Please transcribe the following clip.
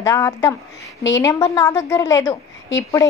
అర్థం. నీ నెంబర్ నా దగ్గర లేదు, ఇప్పుడే.